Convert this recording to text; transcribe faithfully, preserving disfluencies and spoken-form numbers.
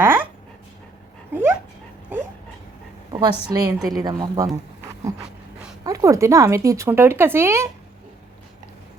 అయ్యా అయ్యా, అసలు ఏం తెలీదమ్మా. బంగ అటు కొడితే నా మీద తీర్చుకుంటావు కసి.